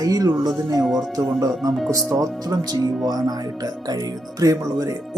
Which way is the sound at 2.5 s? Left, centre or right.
Right.